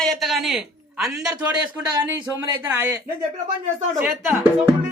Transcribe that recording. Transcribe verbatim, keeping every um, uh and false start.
చేస్తా గానీ అందరు తోడేసుకుంటా గానీ సొమ్ములు అయితే నాయే. నేను చెప్పిన పని చేస్తాడు. చేస్తా. సొమ్ములు.